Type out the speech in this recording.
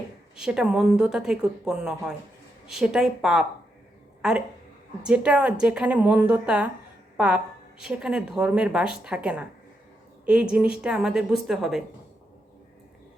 সেটা মন্দতা থেকে উৎপন্ন হয়, সেটাই পাপ। আর যেখানে মন্দতা পাপ, সেখানে ধর্মের বাস থাকে না। এই জিনিসটা আমাদের বুঝতে হবে।